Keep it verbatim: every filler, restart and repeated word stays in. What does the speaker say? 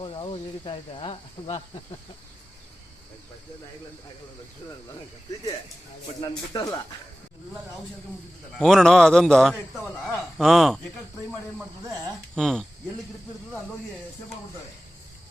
ಅವು ಹಿಡಿತಾ ಇದ್ದ ಬಾ. ಬಟ್ ನಾನು ಬಿಟ್ಟಲ್ಲ. ಎಲ್ಲ ಯಾವ ಸೇರ್ಕೊಂಡ್ಬಿಟ್ಟಿರ್ತದಲ್ಲ. ಹ್ಞೂ, ಅದೊಂದು. ಇರ್ತಾವಲ್ಲ. ಹಾಂ. ಎಕ್ಕಕ್ಕೆ ಟ್ರೈ ಮಾಡಿ ಏನ್ ಮಾಡ್ತದೆ? ಹ್ಞೂ. ಎಲ್ಲಿ ಗ್ರಿಪ್ ಇರ್ತದೆ ಅಲ್ಲೋಗಿ ಎಸ್ಕೇಪ್ ಆಗ್ಬಿಡ್ತವೆ.